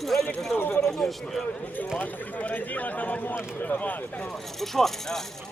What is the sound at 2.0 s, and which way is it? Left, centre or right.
Speech, left.